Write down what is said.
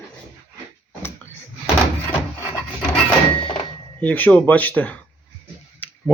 І якщо ви бачите,